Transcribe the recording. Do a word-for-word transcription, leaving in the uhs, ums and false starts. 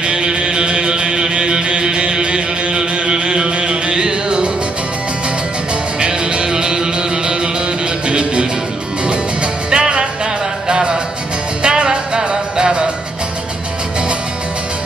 Da da da da da da da da da da.